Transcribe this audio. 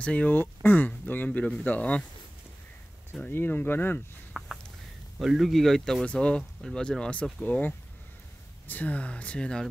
안녕하세요. 농현비료입니다. 자, 이 농가는 얼룩이가 있다고 해서 얼마 전에 왔었고, 자, 제 나름.